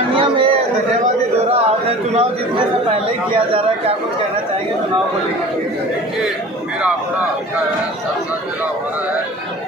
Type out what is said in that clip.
में धन्यवादी दौरा आज है, चुनाव जीतने से पहले ही किया जा रहा है, क्या कुछ कहना चाहेंगे चुनाव को लेकर? देखिए, मेरा अपना हल्का है, सरसा जिला हमारा है।